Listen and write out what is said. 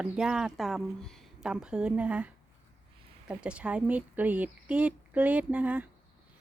หญ้าตามพื้นนะคะ เราจะใช้มีดกรีดกรีดกรีดนะคะ